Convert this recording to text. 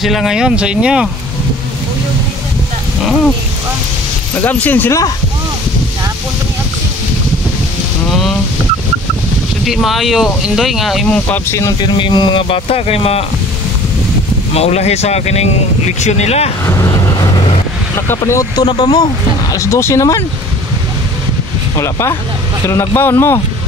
Sila ngayon sa inyo. Oh. Nag-absent sila. Oh, kahapon kami absent. So di maayo, Indoy, nga imong pa-absent ng pirmi imong mga bata kay maulahi sa kining leksyon nila. Nakapaniudto na ba mo? Alas 12 naman. Wala pa? Pero nagbaon mo.